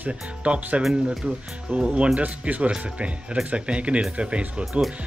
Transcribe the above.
Top 7 तो wonders किसको रख सकते हैं कि नहीं रख सकते हैं इसको। तो।